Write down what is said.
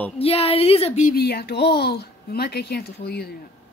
Yeah, it is a BB after all. We might get canceled for using it.